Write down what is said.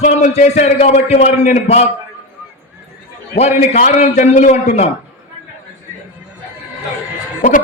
చేశారు కాబట్టి వారిని నేను వారిని కారణ జన్ములు అంటున్నాను. ఒక